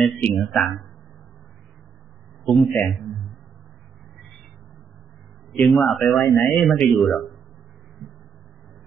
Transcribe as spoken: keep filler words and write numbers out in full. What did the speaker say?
ในสิ่งต่างๆปรุงแต่ง จึงว่าไปไว้ไหนมันก็อยู่หรอก